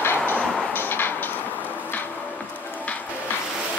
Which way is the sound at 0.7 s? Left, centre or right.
Left.